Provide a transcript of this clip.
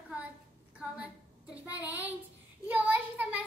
Cola transparente. E hoje tá mais